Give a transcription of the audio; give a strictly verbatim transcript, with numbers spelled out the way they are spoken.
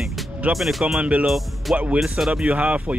Drop in the comment below what wheel setup you have for